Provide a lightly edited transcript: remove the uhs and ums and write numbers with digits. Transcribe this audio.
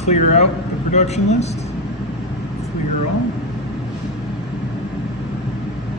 Clear out the production list. Clear all.